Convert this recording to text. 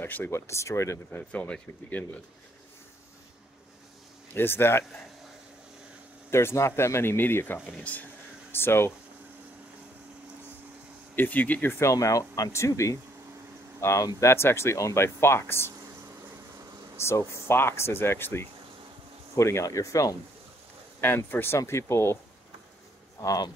Actually what destroyed independent filmmaking to begin with, is that there's not that many media companies. So if you get your film out on Tubi, that's actually owned by Fox. So Fox is actually putting out your film. And for some people,